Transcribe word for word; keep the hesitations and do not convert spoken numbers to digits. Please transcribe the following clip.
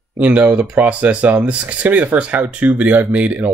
you know, the process. Um, this is gonna be the first how-to video I've made in a